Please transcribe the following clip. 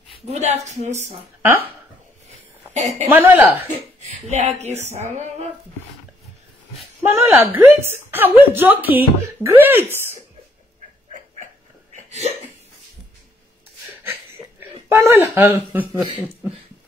Good afternoon, sir. Huh? Manuela. Manuela, great. Are we joking? Great. Manuela.